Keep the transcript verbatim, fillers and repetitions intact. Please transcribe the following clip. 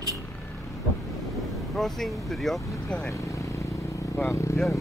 Crossing to the opposite side. Wow, yeah.